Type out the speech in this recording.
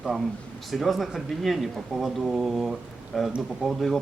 Там серьезных обвинений по поводу его.